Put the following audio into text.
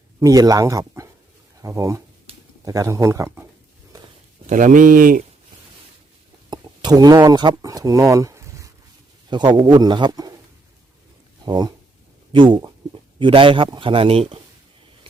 มีเย็นหลังครับ ครับผม แต่การทั้งคนครับ แต่ละมี ถุงนอนครับ ถุงนอน เพื่อความอบอุ่นนะครับ ผม อยู่ได้ครับขณะนี้